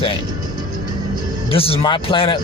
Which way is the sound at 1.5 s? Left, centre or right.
Left.